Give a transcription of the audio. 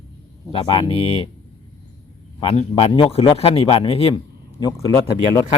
ละบานนี้ ฝันบานยกขึ้นรถคันนี้บานไม่พิมพ์ยกขึ้นรถทะเบียนรถคัน